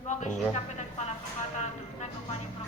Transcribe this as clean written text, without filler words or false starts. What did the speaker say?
Mogę się zapytać pana prokuratora drużnego, panie.